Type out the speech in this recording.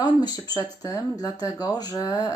Chrońmy się przed tym, dlatego że